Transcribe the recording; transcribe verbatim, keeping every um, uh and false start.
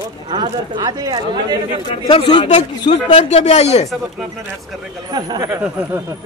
सब शूज पहन शूज पहन के भी आइए। सब अपना अपना रिहर्स कर रहे हैं कल।